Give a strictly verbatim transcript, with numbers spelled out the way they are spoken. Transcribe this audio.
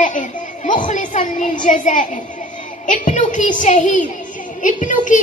مخلصا للجزائر. ابنك شهيد، ابنك.